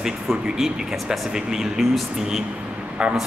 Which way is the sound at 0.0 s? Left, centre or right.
Centre.